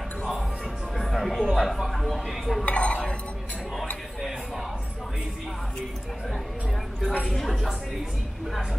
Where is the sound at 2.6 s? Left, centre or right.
Left.